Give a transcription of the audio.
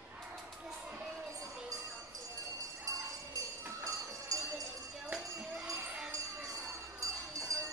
The setting is a baseball field. Beginning, Jo is really excited for softball. She's